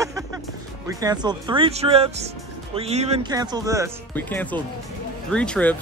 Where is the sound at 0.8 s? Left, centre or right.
Centre.